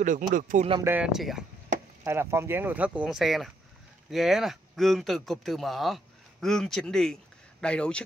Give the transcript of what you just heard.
Cũng được full 5D anh chị ạ. Đây là form dáng nội thất của con xe nè. Ghế nè, gương từ cụp từ mở, gương chỉnh điện, đầy đủ chức.